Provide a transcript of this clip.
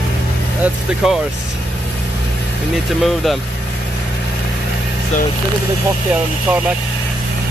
That's the cars. We need to move them. So it's a little bit hot here on the tarmac.